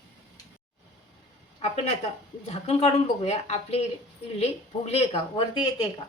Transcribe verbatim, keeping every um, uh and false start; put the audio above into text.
आपण आता झाकण काढून बघूया, आपली इडली फुगली आहे का, वरती येते का.